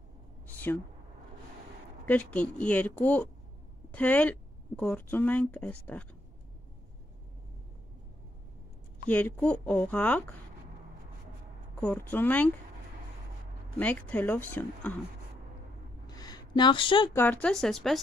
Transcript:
սյուն։ Կրկին երկու թել գործում ենք այստեղ։ Երկու օղակ գործում ենք մեկ թելով սյուն։ Ահա։ Նախշը կարծես այսպես։